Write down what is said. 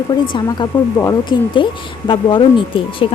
করে জামা কাপড় বড় কিনতে বা বড় নিতে।